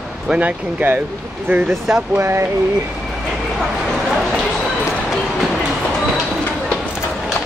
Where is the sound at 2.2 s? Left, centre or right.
Right.